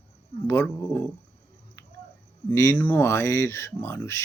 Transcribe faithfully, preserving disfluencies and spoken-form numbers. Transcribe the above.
বড় নিম্ন আয়ের মানুষ।